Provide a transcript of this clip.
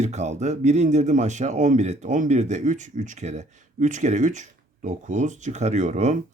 Kaldı. 1'i indirdim aşağı, 11 etti. 11'de 3, 3 kere. 3 kere 3, 9 çıkarıyorum.